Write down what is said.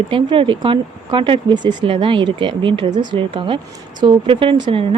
Temporary contract பேசிஸில் தான் இருக்குது அப்படின்றது சொல்லியிருக்காங்க. ஸோ ப்ரிஃபரன்ஸ் என்னென்னா